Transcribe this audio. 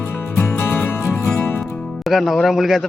बघा, नवरा मुलग्याचं.